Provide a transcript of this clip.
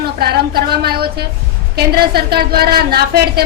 પ્રારંભ કરવામાં આવ્યો છે. કેન્દ્ર સરકાર દ્વારા નાફેડ.